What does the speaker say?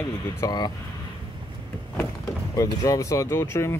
With a good tyre. We have the driver's side door trim.